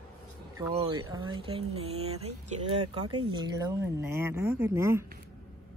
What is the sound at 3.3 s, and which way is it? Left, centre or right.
Speech, centre.